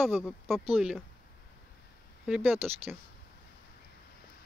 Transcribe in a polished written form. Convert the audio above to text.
Вы поплыли, ребятушки?